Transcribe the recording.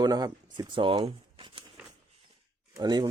นะครับ 12 อันนี้ผม